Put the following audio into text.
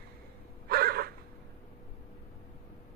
(no speech)